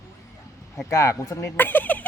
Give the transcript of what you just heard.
ให้กล้ากูสักนิด